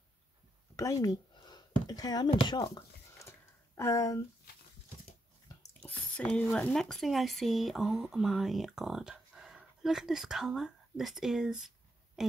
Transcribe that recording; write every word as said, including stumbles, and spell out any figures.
Blimey. Okay, I'm in shock. Um, so next thing I see, oh my god, look at this colour. This is a